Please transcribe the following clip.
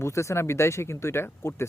বুঝতেছে না বিদায় সে কিন্তু এটা করতেছে।